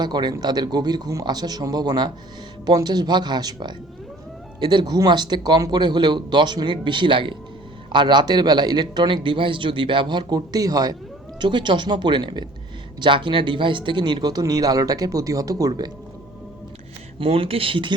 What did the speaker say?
করেন তাদের গভীর ঘুম আসার সম্ভাবনা 50% হ্রাস পায়। এদের ঘুম আসতে কম করে হলেও 10 মিনিট বেশি লাগে। আর রাতের বেলা ইলেকট্রনিক ডিভাইস যদি ব্যবহার করতেই হয়, চোখে চশমা পরে নেবেন, যা কিনা ডিভাইস থেকে নির্গত নীল আলোটাকে প্রতিহত করবে। মনকে শিথিল।